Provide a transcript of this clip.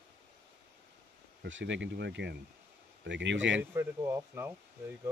Let's see if they can do it again. But they can use it. Wait for it to go off now. There you go.